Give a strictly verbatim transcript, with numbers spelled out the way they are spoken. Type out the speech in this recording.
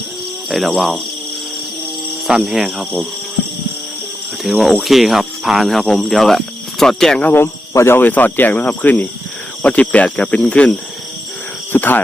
ใส่ละวาว สั้นแห้งครับผม ถือว่าโอเคครับผ่านครับผมเดี๋ยวก็สอดแจ้งครับผมว่าจะเอาไปสอดแจ้งนะครับขึ้นนี่ วันที่แปดก็เป็นขึ้น สุดท้าย